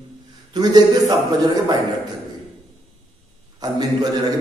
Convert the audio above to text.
তুমি দেখবে সাব ক্লজের আগে বাইন্ডার থাকবে আর মেন ক্লজের আগে।